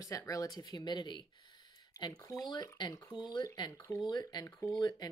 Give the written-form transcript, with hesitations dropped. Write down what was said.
relative humidity and cool it and cool it and cool it and cool it and